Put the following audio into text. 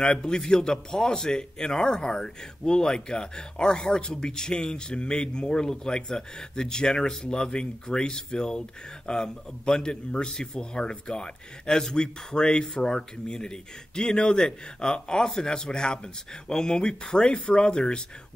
I believe he'll deposit in our heart. We'll our hearts will be changed and made more look like the generous, loving, grace-filled, abundant, merciful heart of God as we pray for our community. Do you know that often that's what happens? When we pray for others,